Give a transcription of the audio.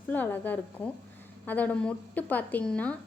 அவ்வளோ அழகாக இருக்கும். அதோட மொட்டு பார்த்திங்கன்னா.